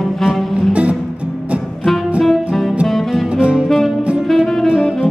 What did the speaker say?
(no speech)